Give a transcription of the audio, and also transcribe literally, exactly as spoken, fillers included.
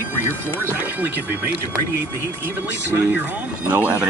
Where your floors actually can be made to radiate the heat evenly throughout your home. No evidence.